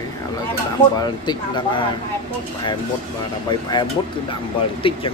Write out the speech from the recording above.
ឥឡូវក៏ដាក់អំបិលបន្តិចហ្នឹងផ្អែមមុតបាទដើម្បីផ្អែមមុតគឺដាក់អំបិលបន្តិចចឹង។